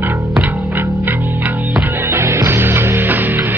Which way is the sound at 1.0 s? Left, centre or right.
Right.